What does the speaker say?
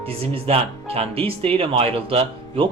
Dizimizden kendi isteğiyle mi ayrıldı?